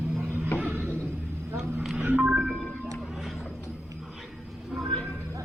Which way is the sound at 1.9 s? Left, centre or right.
Right.